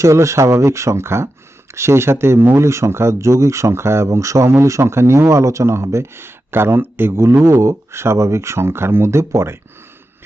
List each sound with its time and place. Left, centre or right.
0.0 s speech: right